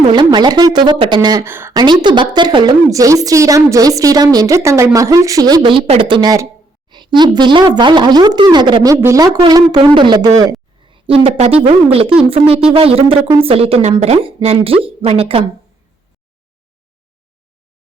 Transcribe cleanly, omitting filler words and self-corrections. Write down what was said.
மூலம் மலர்கள் தூவப்பட்டன. அனைத்து பக்தர்களும் ஜெய் ஸ்ரீராம் ஜெய் ஸ்ரீராம் என்று தங்கள் மகிழ்ச்சியை வெளிப்படுத்தினர். இவ்விழாவால் அயோத்தி நகரமே விழாக்கோலம் பூண்டுள்ளது. இந்த பதிவு உங்களுக்கு இன்ஃபர்மேட்டிவா இருந்திருக்கும்னு சொல்லிட்டு நம்புறேன். நன்றி, வணக்கம்.